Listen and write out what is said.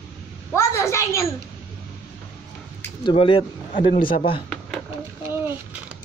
What a second. Coba lihat, ada nulis apa? Ini.